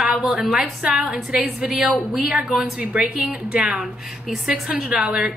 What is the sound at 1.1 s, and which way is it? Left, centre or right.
Speech, right.